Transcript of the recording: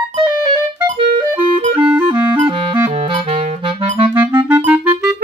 (no speech)